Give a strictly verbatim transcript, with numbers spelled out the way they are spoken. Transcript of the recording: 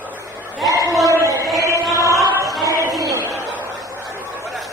Red corner، خالد طلعت خالد.